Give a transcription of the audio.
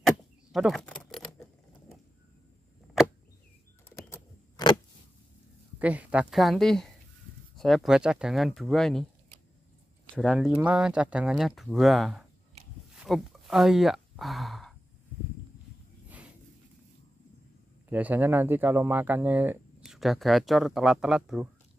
Aduh. Oke, kita ganti. Saya buat cadangan 2 ini. Joran 5, cadangannya 2. Oh, iya. Biasanya nanti kalau makannya sudah gacor telat-telat, bro.